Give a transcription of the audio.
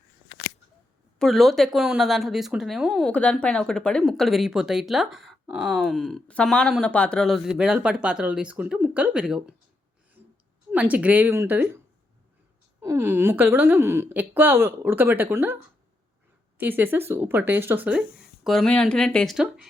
ఇప్పుడు లోతు ఎక్కువ ఉన్న దాంట్లో తీసుకుంటేనేమో ఒకదానిపైన ఒకటి పడి ముక్కలు విరిగిపోతాయి. ఇట్లా సమానం ఉన్న పాత్రలో, వెడల్పాటి పాత్రలో తీసుకుంటే ముక్కలు విరగవు, మంచి గ్రేవీ ఉంటుంది. ముక్కలు కూడా ఎక్కువ ఉడకబెట్టకుండా తీసేస్తే సూపర్ టేస్ట్ వస్తుంది. కొరమీను అంటేనే టేస్ట్.